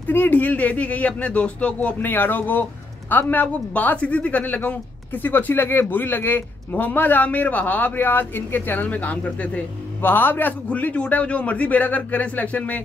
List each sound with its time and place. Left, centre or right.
0.1 s speech: left